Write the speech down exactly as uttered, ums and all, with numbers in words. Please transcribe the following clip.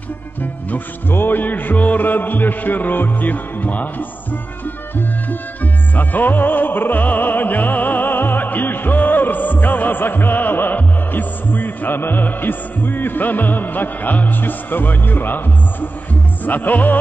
Ну что Ижора для широких масс? Зато броня ижорского закала испытана, испытана на качество не раз. Зато